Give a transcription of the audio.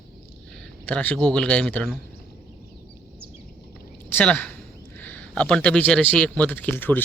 तर अशी गोगलगाय मित्रांनो. चला, आपण त्या बिचाऱ्याची एक मदत केली थोडीशी.